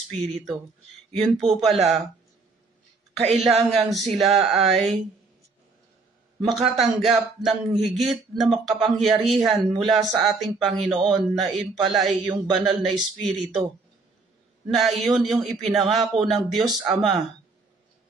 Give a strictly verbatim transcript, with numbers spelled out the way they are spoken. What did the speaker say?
Espiritu. Yun po pala, kailangan sila ay makatanggap ng higit na makapangyarihan mula sa ating Panginoon na yun pala ay yung banal na Espiritu, na iyon yung ipinangako ng Diyos Ama.